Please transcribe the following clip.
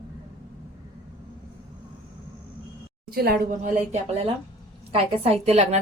लाडू बनवायला इथे आपल्याला काय काय साहित्य लागणार.